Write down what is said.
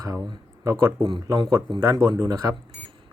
เขาเรากดปุ่มลองกดปุ่มด้านบนดูนะครับ